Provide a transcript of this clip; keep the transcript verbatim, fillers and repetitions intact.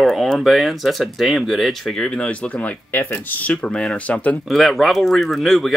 armbands. That's a damn good Edge figure, even though he's looking like effing Superman or something. Look at that, Rivalry Renewed. We